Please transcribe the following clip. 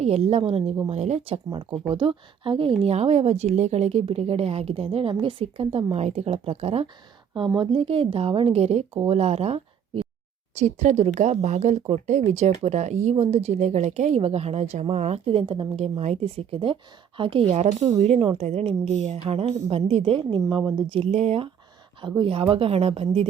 ಎಲ್ಲವನ್ನು ನೀವು ಮನೇಲೇ ಚೆಕ್ ಮಾಡ್ಕೋಬೋದು. ಹಾಗೆ ಇನ್ನು ಯಾವ ಯಾವ ಜಿಲ್ಲೆಗಳಿಗೆ ಬಿಡುಗಡೆ ಆಗಿದೆ ಅಂದರೆ, ನಮಗೆ ಸಿಕ್ಕಂಥ ಮಾಹಿತಿಗಳ ಪ್ರಕಾರ ಮೊದಲಿಗೆ ದಾವಣಗೆರೆ, ಕೋಲಾರ, ಚಿತ್ರದುರ್ಗ, ಬಾಗಲಕೋಟೆ, ವಿಜಯಪುರ ಈ ಒಂದು ಜಿಲ್ಲೆಗಳಿಗೆ ಇವಾಗ ಹಣ ಜಮಾ ಆಗ್ತಿದೆ ಅಂತ ನಮಗೆ ಮಾಹಿತಿ ಸಿಕ್ಕಿದೆ. ಹಾಗೆ ಯಾರಾದರೂ ವೀಡಿಯೋ ನೋಡ್ತಾ ಇದ್ದರೆ ನಿಮಗೆ ಹಣ ಬಂದಿದೆ, ನಿಮ್ಮ ಒಂದು ಜಿಲ್ಲೆಯ ಹಾಗೂ ಯಾವಾಗ ಹಣ ಬಂದಿದೆ.